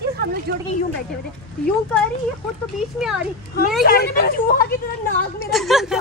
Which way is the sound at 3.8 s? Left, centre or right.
Left.